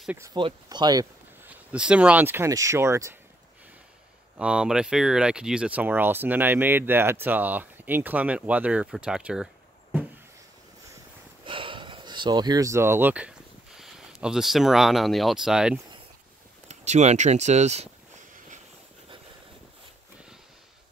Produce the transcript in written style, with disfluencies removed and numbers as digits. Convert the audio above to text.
6-foot pipe. The Cimarron's kind of short, but I figured I could use it somewhere else. And then I made that inclement weather protector. So here's the look of the Cimarron on the outside. Two entrances.